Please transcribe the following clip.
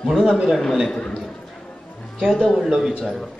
म्हणून आमी रणमालें करून घेतलें. केदो व्हडलो विचार.